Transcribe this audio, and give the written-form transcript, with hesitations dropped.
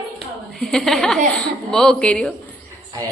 બહુ કર્યું.